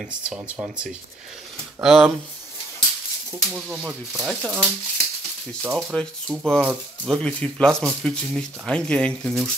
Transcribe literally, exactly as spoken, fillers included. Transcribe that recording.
eins zweiundzwanzig. Ähm, gucken wir uns nochmal die Breite an. Die ist auch recht super, hat wirklich viel Platz, man fühlt sich nicht eingeengt in dem